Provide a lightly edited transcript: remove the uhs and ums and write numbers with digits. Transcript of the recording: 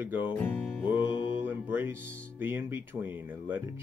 Go, we'll embrace the in-between and let it